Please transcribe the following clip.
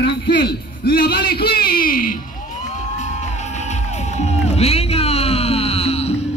Ángel, la Vale Queen. Venga.